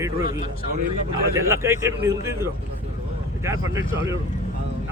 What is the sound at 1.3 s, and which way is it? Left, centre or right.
A man's voice, centre.